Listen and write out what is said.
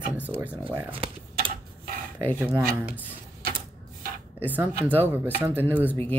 Ten of Swords in a while. Page of Wands. Something's over, but something new is beginning.